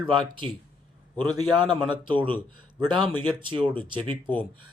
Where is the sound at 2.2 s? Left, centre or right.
Right.